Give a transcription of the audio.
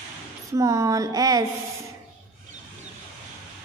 Small s.